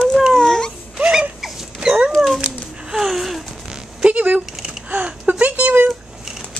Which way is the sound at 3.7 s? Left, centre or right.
Right.